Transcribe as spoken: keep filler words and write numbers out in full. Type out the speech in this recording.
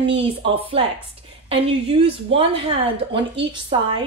Knees are flexed, and you use one hand on each side.